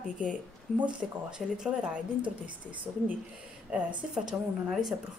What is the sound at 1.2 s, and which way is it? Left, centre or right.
Speech, centre.